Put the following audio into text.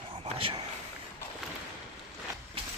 Balajon.